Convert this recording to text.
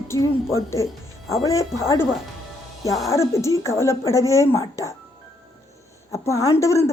Tune போட்டு அவளே பாடுவாள். யாரை பற்றியும் கவலைப்படவே மாட்டாள். அப்போ ஆண்டவர் இந்த